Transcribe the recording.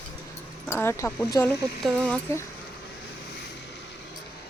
আর ঠাকুর জলও করতে হবে আমাকে।